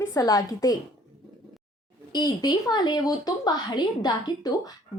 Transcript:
ನಿರ್ಮಿಸಲಾಗಿದೆ. ಈ ದೇವಾಲಯವು ತುಂಬಾ ಹಳೆಯದ್ದಾಗಿದ್ದು.